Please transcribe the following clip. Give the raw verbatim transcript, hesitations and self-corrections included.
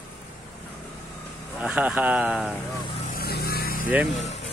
Bien.